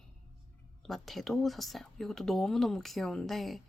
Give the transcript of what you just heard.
마테도 샀어요. 이것도 너무너무 귀여운데.